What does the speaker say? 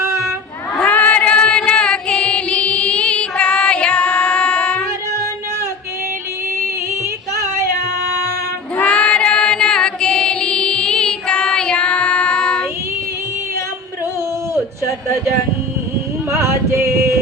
धारण केली काया. धारण केली काया. धारण केली काया. आई अमृत शतजन्माचे.